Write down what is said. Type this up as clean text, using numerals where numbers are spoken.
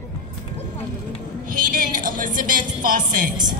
Hayden Elizabeth Fawcett.